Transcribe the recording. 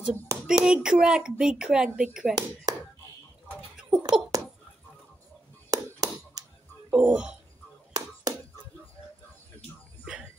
A big crack, big crack, big crack. Oh.